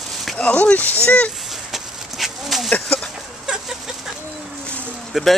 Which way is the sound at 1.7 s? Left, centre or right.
Centre.